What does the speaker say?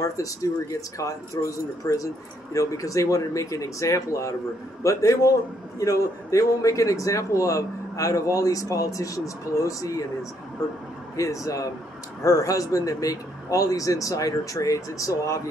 Martha Stewart gets caught and throws into prison, you know, because they wanted to make an example out of her. But they won't, you know, they won't make an example out of all these politicians, Pelosi and her husband, that make all these insider trades. It's so obvious.